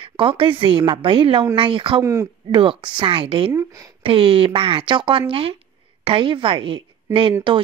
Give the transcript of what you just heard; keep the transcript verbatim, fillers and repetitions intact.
Có cái gì mà bấy lâu nay không được xài đến thì bà cho con nhé. Thấy vậy nên tôi.